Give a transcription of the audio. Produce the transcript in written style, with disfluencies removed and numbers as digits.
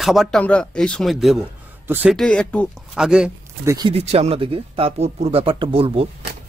খাবারটা আমরা এই সময় দেব, তো সেটাই একটু আগে দেখিয়ে দিচ্ছি আপনাদেরকে, তারপর পুরো ব্যাপারটা বলবো।